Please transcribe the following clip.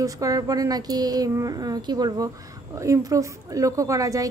Use করার পরে নাকি কি বলবো, ইমপ্রুভ লক্ষ্য করা যায়।